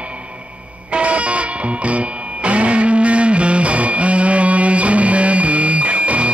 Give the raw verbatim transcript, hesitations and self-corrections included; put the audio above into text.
I remember, I always remember.